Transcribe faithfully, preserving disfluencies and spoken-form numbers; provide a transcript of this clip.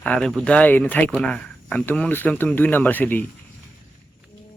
আরে বুধা, এনে থাইকো না, আমি তো মনে করছিলাম তুমি দুই নাম্বার ছেলি।